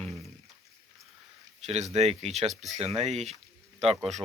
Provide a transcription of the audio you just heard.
Через деякий час після неї також.